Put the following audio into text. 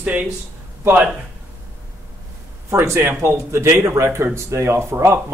Days, but for example, the data records they offer up